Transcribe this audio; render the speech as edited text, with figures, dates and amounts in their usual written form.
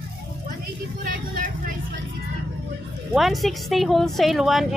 180 po regular price, 160 po wholesale. 160 wholesale, 1.